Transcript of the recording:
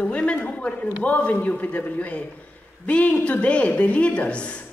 The women who were involved in UPWA being today the leaders.